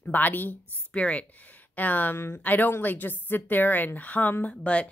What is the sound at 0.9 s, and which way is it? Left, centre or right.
Speech, left.